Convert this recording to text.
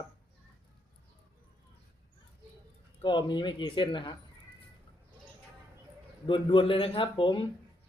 ก็มีไม่กี่เส้นนะฮะ ด่วนๆเลยนะครับผม